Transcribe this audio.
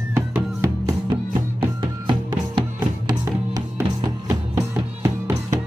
(no speech)